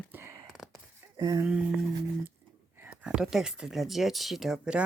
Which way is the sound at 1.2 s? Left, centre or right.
Right.